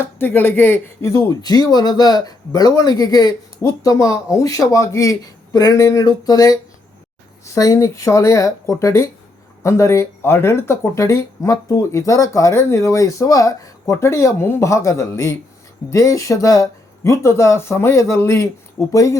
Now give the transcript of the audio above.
ವಿದ್ಯಾರ್ಥಿಗಳಿಗೆ ಇದು ಜೀವನದ ಬೆಳವಣಿಗೆಗೆ ಉತ್ತಮ ಅಂಶವಾಗಿ ಪ್ರೇರಣೆ ನೀಡುತ್ತದೆ. ಸೈನಿಕ್ ಶಾಲೆಯ ಕೊಠಡಿ, ಅಂದರೆ ಆಡಳಿತ ಕೊಠಡಿ ಮತ್ತು ಇತರ ಕಾರ್ಯನಿರ್ವಹಿಸುವ ಕೊಠಡಿಯ ಮುಂಭಾಗದಲ್ಲಿ ದೇಶದ ಯುದ್ಧದ ಸಮಯದಲ್ಲಿ ಉಪಯೋಗಿಸ.